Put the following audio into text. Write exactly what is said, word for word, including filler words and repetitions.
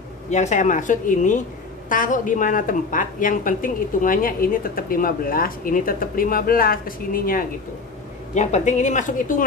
Yang saya maksud ini taruh di mana tempat, yang penting hitungannya ini tetap lima belas, ini tetap lima belas kesininya gitu. Yang penting ini masuk hitungan.